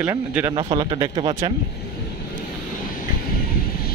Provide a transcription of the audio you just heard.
যেটা আপনার ফলকটা দেখতে পাচ্ছেন।